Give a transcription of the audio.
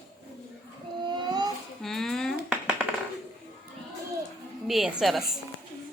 બે, સરસ.